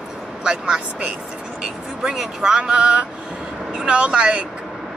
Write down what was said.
Like, my space. If you bring in drama, you know, like,